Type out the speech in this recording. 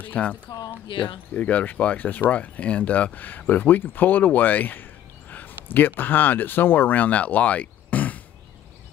Time. Call, yeah. Yeah, gutter spikes, that's right. And but if we can pull it away, get behind it somewhere around that light.